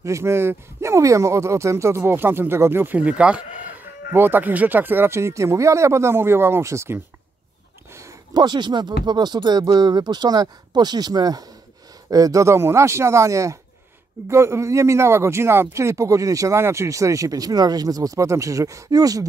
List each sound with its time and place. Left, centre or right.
0.0 s speech: right
3.0 s speech: centre
4.1 s speech: right
8.3 s speech: right
12.1 s speech: right
12.5 s speech: right